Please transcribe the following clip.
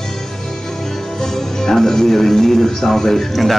And that we are in need of salvation. And